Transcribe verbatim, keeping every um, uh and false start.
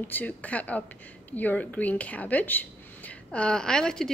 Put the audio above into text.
To cut up your green cabbage. Uh, I like to do